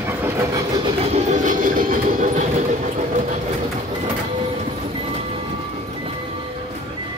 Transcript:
(no speech)